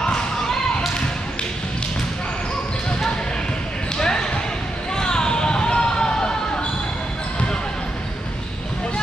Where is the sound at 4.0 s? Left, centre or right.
Centre.